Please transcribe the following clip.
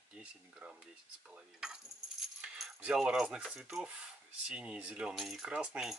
10 грамм, 10,5. Взял разных цветов, синий, зеленый и красный.